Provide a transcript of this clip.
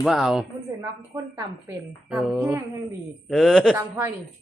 บ่เอา วุ้นเส้นมาคนตำเป็น ตำแห้งแห้งดี เออ ตำค่อยนี่